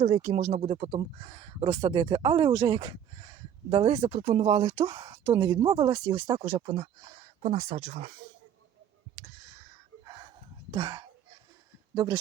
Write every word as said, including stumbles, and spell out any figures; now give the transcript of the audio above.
Які можна буде потім розсадити. Але вже як дали, запропонували, то, то не відмовилась і ось так уже пона, понасаджувала. Так. Добре.